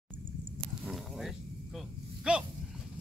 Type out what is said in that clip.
Wes, go. Go.